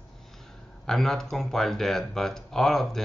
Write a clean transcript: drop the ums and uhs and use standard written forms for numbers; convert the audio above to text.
I'm not compiled that, but all of